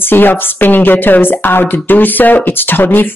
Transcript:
of spinning your toes out, do so. It's totally